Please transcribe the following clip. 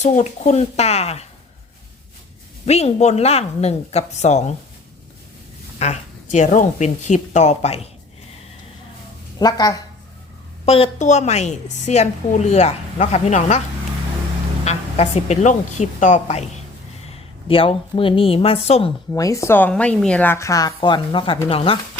สูตรคุณตา วิ่งบนล่าง1กับ2อ่ะ เจร่งเป็นคลิปต่อไป แล้วก็เปิดตัวใหม่เซียนภูเรือเนาะค่ะพี่น้องเนาะ อ่ะก็สิเป็นลงคลิปต่อไป เดี๋ยวมือนี้มาส้มหวยซองไม่มีราคาก่อนเนาะค่ะพี่น้องเนาะ